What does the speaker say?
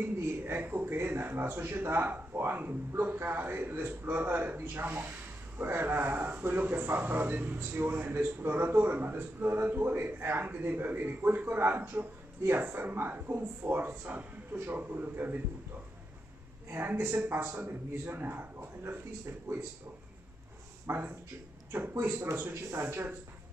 Quindi ecco che la società può anche bloccare diciamo, quello che ha fatto la deduzione l'esploratore, ma l'esploratore anche deve avere quel coraggio di affermare con forza tutto ciò quello che ha veduto, e anche se passa per visionario. E l'artista è questo. Ma cioè questo la società già.